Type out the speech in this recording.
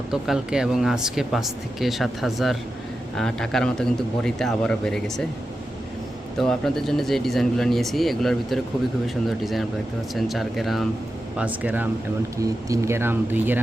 গতকালকে এবং আজকে 5 থেকে 7 হাজার টাকার মতো কিন্তু ভরিতে আবারও বেড়ে গেছে। তো আপনাদের জন্য যে ডিজাইনগুলো নিয়েছি এগুলোর ভিতরে খুবই খুবই সুন্দর ডিজাইন আপনারা দেখতে পাচ্ছেন। 4 গ্রাম, 5 গ্রাম, এমনকি 3 গ্রাম, 2 গ্রাম।